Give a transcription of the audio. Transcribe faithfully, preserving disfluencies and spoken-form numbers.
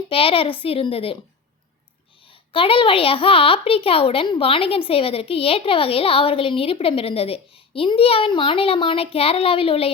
பேரரசு இருந்தது. கடல் வழியாக ஆப்பிரிக்காவுடன் வாணிகம் செய்வதற்கு ஏற்ற வகையில் அவர்களின் இருப்பிடம் இருந்தது. இந்தியாவின் மாநிலமான கேரளாவில் உள்ள.